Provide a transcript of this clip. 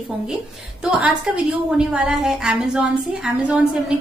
होंगे। तो आज का वीडियो होने वाला है अमेज़न से। अमेज़न से हमने